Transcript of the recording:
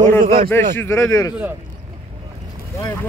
Horozlar 500 lira diyoruz.